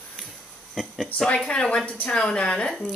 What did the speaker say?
So I kind of went to town on it. And